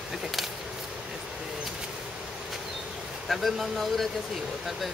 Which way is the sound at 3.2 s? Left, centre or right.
Centre.